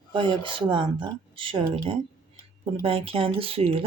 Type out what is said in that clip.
Bayağı bir sulandı. Şöyle. Bunu ben kendi suyuyla.